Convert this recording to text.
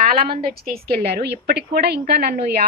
చాలా మంది వచ్చి తీసుకెళ్లారు. ఇప్పటికి కూడా ఇంకా నన్ను.